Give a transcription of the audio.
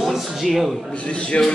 المجلس الجهوي. المجلس الجهوي.